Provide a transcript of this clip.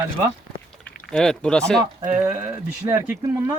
Galiba. Evet burası Ama dişili erkekli mi bunlar?